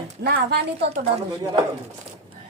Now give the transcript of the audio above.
না, পানি ততটা।